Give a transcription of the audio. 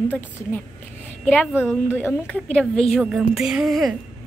Aqui, né? Gravando. Eu nunca gravei jogando.